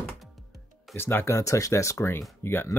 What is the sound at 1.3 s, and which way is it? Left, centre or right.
Speech, left.